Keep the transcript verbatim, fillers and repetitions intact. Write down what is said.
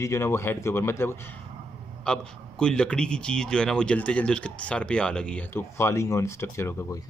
जो है ना वो हेड के ऊपर, मतलब अब कोई लकड़ी की चीज़ जो है ना वो जलते जलते उसके सर पे आ लगी है, तो falling on structure होगा कोई।